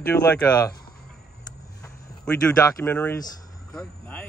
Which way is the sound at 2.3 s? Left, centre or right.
Centre.